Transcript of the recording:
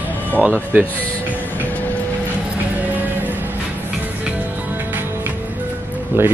All of this.